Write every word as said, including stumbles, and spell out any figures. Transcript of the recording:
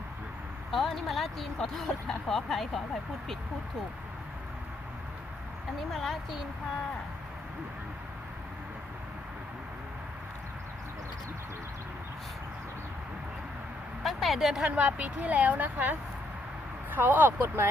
อ๋อ อันนี้มะระจีนขอโทษค่ะ ขออภัยขออภัยพูดผิดพูดถูก อันนี้มะระจีนค่ะ ตั้งแต่เดือนธันวาปีที่แล้วนะคะ เขาออกกฎหมาย